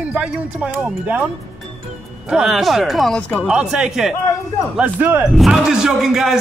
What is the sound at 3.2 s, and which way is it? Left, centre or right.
Speech, left.